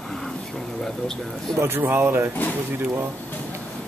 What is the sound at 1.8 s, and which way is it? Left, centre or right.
Speech, right.